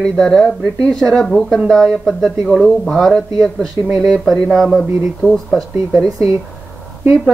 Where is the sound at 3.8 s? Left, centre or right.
Centre.